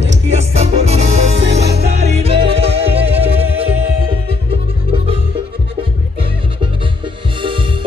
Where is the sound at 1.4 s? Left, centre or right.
Right.